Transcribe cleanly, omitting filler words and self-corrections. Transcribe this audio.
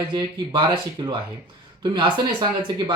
पाहिजे की 1200 किलो आहे. तुम्ही असं नाही सांगायचं की.